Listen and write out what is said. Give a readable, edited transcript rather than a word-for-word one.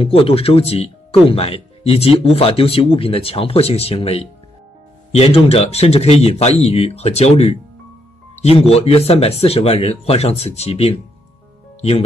过度收集、购买以及无法丢弃物品的强迫性行为，严重者甚至可以引发抑郁和焦虑。英国约340万人患上此疾病。英文。